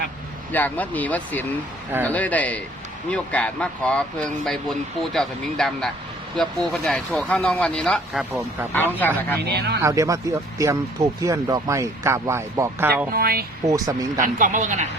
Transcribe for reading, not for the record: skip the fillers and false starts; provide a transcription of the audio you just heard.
อยากหมดหนี้หมดสินก็เลยได้มีโอกาสมาขอเพิงใบบุญปู่เจ้าสมิงดำน่ะ เพื่อปู่เพิ่นจะให้โชคเข้าน้องวันนี้เนาะ ครับผมครับ เอาสั้นนะครับ แน่นอน เอาเดี๋ยวมาเตรียมธูปเทียนดอกไม้กราบไหว้บอกกล่าว จักหน่อย ปู่สมิงดำ หันกล่องมาเบิ่งกันนะ